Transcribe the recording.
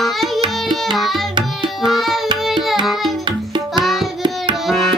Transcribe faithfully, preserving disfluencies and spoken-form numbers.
Waheguru Waheguru Waheguru Waheguru.